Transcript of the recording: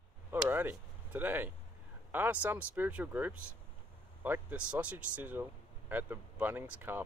Alrighty, today, are some spiritual groups like the sausage sizzle at the Bunnings car